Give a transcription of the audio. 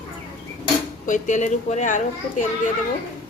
ওই তেলের উপরে আরও একটু তেল দিয়ে দেবো।